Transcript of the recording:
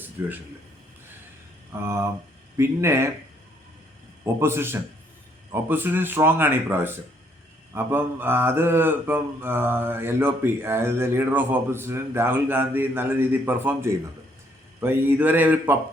സിറ്റുവേഷനിൽ. പിന്നെ opposition strong ആണ് ഈ പ്രാവശ്യം. അപ്പം അത് ഇപ്പം LOP, അതായത് leader of opposition Rahul Gandhi നല്ല രീതിയിൽ പെർഫോം ചെയ്യുന്നുണ്ട്. അപ്പം ഇതുവരെ ഒരു